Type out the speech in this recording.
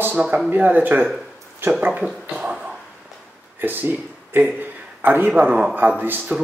Possono cambiare, cioè proprio tono. E sì, e arrivano a distruggere.